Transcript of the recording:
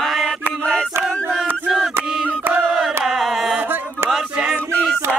माया तिमीलाई सम्झन्छु दिनको रात। मर्स्याङ्दी।